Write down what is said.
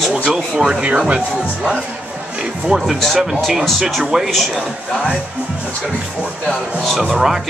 Will go for it here with a 4th and 17 situation. That's going to be 4th down. So the Rockets.